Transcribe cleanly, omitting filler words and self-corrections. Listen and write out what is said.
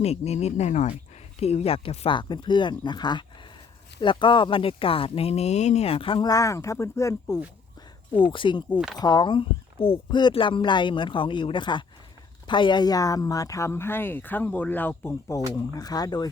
นิคนิดๆหน่อยๆที่อิ๋วอยากจะฝากเพื่อนๆนะคะ แล้วก็บรรยากาศในนี้เนี่ยข้างล่างถ้าเพื่อนๆปลูกสิ่งปลูกของปลูกพืชลำไรเหมือนของอิ๋วนะคะ พยายามมาทำให้ข้างบนเราโปร่งๆนะคะ โดย